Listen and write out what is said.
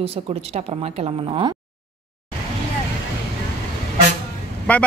ஜூஸை குடிச்சிட்டு அப்புறமா கிளம்பணும்.